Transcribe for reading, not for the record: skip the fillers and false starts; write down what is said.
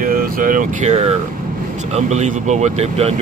Is I don't care. It's unbelievable what they've done to